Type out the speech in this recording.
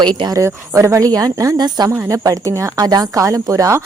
போயிட்டாரு. ஒரு வழியா நான் தான் சமாதானப்படுத்தினேன். அதான் காலம் பூரா.